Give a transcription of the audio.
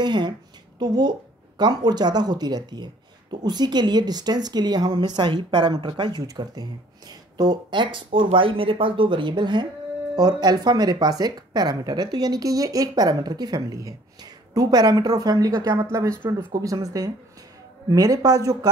हैं तो वो कम और ज़्यादा होती रहती है, तो उसी के लिए डिस्टेंस के लिए हम हमेशा ही पैरामीटर का यूज करते हैं। तो x और y मेरे पास दो वेरिएबल हैं और अल्फ़ा मेरे पास एक पैरामीटर है, तो यानी कि ये एक पैरामीटर की फैमिली है। Two parameter और फैमिली का क्या मतलब है स्टूडेंट, उसको भी समझते हैं। मेरे पास जो